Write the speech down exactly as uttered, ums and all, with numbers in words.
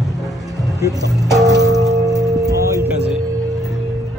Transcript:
グッと。ああ、いい感じ。